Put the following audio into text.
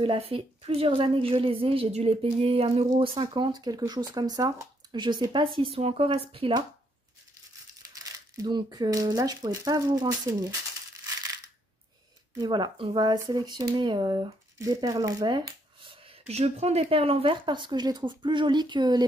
Cela fait plusieurs années que je les ai, j'ai dû les payer 1,50 €, quelque chose comme ça. Je sais pas s'ils sont encore à ce prix-là. Donc là, je pourrais pas vous renseigner. Mais voilà, on va sélectionner des perles en verre. Je prends des perles en verre parce que je les trouve plus jolies que les